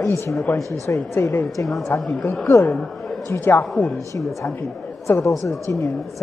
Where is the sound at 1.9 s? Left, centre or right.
Left.